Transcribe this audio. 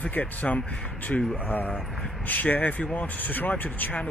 Forget to share if you want, subscribe to the channel.